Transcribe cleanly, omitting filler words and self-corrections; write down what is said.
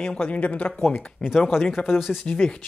É um quadrinho de aventura cômica. Então é um quadrinho que vai fazer você se divertir.